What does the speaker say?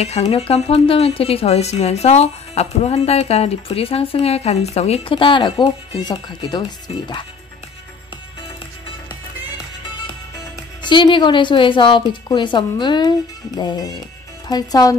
강력한 펀더멘털이 더해지면서 앞으로 한 달간 리플이 상승할 가능성이 크다라고 분석하기도 했습니다. CME 거래소에서 비트코인 선물 8,000.